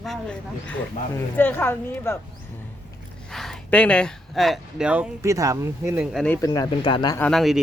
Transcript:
มากเลยนะ เจ็บปวดมากเลย เจอคราวนี้แบบ เป็นไงเอ้ยเดี๋ยวพี่ถามนิดนึง อันนี้เป็นงานเป็นการนะ เอานั่งดีๆ